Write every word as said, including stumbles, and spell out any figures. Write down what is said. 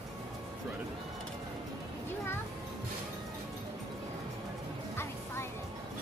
Shredded. You have? I'm excited.